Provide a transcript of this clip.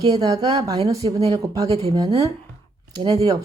여기에다가 마이너스 2분의 1을 곱하게 되면은 얘네들이